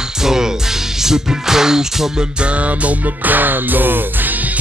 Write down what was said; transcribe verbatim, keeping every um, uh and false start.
Sipping coals coming down on the down low.